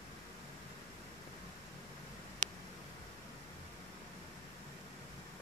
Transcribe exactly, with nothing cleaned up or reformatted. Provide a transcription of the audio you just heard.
(no speech)